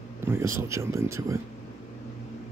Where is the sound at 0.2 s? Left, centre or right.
Centre.